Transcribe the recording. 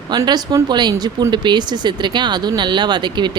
1.5 spoon போல் இஞ்சி பூண்டு paste சேர்த்துருக்கேன். அதுவும் நல்லா வதக்கி விட்டு.